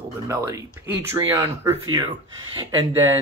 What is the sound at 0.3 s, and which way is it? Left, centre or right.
Speech, centre.